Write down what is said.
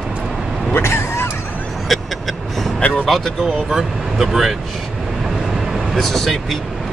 And we're about to go over the bridge. This is St. Pete.